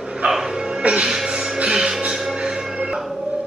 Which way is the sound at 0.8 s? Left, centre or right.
Right.